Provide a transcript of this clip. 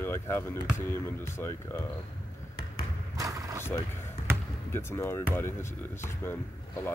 Like have a new team and just like get to know everybody. It's just been a lot.